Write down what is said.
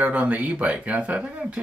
Out on the e-bike, and I thought I'm going to